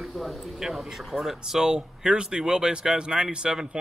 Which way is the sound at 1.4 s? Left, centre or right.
Centre.